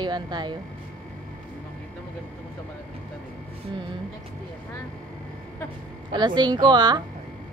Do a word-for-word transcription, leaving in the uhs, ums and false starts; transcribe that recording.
Layuan tayo. Makita mo ganito mo sa malapitan eh. Mm. Next year, ha? Alas singko ah.